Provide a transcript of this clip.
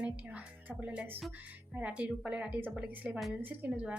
এতিয়া যাবলৈ ওলাইছোঁ। ৰাতি ৰূপালে ৰাতি যাব লাগিছিলে ইমাৰ্জেঞ্চিত, কিন্তু যোৱা।